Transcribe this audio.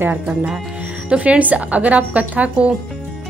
तैयार करना है। तो फ्रेंड्स, अगर आप कत्था को